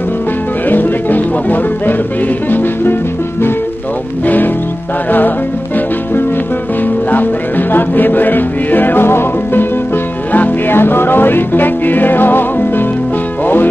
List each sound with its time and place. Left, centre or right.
0.7 s music: left
6.8 s music: left
10.3 s music: left
10.8 s music: left